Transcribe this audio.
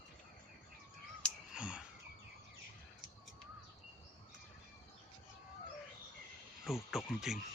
ลูกดกจริง